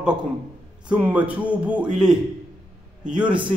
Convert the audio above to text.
ربكم ثم توبوا إليه يرسل.